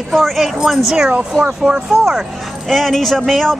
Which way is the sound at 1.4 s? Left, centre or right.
Right.